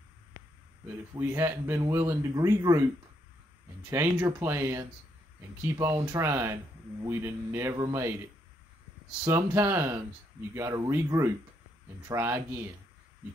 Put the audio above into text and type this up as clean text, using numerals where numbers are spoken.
But if we hadn't been willing to regroup and change our plans and keep on trying, we'd have never made it. Sometimes you got to regroup and try again. You